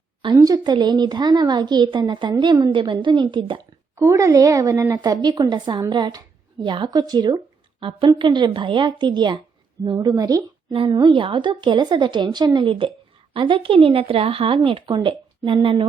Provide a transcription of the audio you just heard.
ಅಂಜುತ್ತಲೇ ನಿಧಾನವಾಗಿ ತನ್ನ ತಂದೆ ಮುಂದೆ ಬಂದು ನಿಂತಿದ್ದ. ಕೂಡಲೇ ಅವನನ್ನು ತಬ್ಬಿಕೊಂಡ ಸಾಮ್ರಾಟ್, ಯಾಕೋ ಚಿರು, ಅಪ್ಪನ ಕಂಡ್ರೆ ಭಯ ಆಗ್ತಿದ್ಯಾ? ನೋಡು ಮರಿ, ನಾನು ಯಾವುದೋ ಕೆಲಸದ ಟೆನ್ಷನ್ನಲ್ಲಿದ್ದೆ, ಅದಕ್ಕೆ ನಿನ್ನತ್ರ ಹಾಗೆ ನೆಟ್ಕೊಂಡೆ. ನನ್ನ.